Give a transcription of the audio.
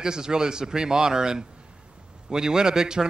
This is really the supreme honor, and when you win a big tournament,